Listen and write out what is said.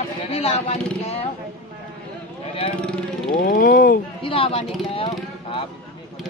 พี่ลาวันอีกแล้ว โอ้ พี่ลาวันอีกแล้ว ครับ.